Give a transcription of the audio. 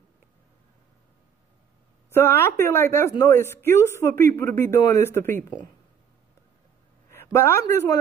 So I feel like there's no excuse for people to be doing this to people. But I'm just one